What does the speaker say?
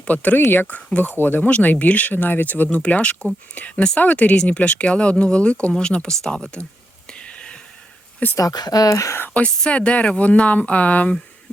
По три, як виходить. Можна і більше навіть в одну пляшку. Не ставити різні пляшки, але одну велику можна поставити. Ось так. Ось це дерево нам.